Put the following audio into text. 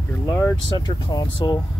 Your large center console.